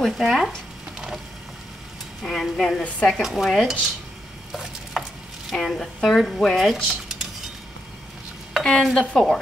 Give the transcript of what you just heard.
With that, and then the second wedge, and the third wedge, and the fourth.